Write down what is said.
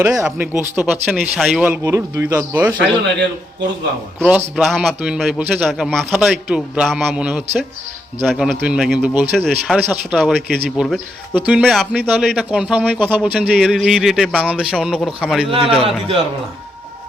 আপনি গোস্ত পাচ্ছেন এই সাইওয়াল গরুর 2 দাঁত বয়স, ক্রস ব্রাহ্মা তুহিন ভাই বলছে, যার কারণে মাথাটা একটু ব্রাহ্মা মনে হচ্ছে, যার কারণে তুহিন ভাই কিন্তু বলছে যে 750 টাকা করে কেজি পড়বে। তো তুহিন ভাই, আপনি তাহলে এটা কনফার্ম হয়ে কথা বলছেন যে এই রেটে বাংলাদেশে অন্য কোনো খামারি দিতে পারবে না? দিতে পারবো না।